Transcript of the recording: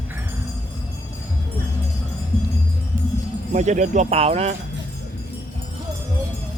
ไม่ใช่เดินตัวเปล่านะ